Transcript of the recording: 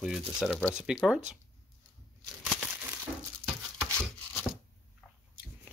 Includes a set of recipe cards.